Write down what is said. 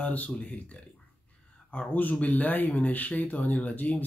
रसूलिहिल करीम। अऊज़ु बिल्लाहि मिनश शैतानिर रजीम।